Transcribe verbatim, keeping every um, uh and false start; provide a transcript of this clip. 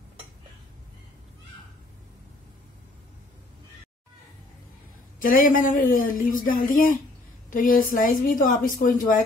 चले ये मैंने लीव्स डाल दिए हैं, तो ये स्लाइस भी, तो आप इसको एंजॉय।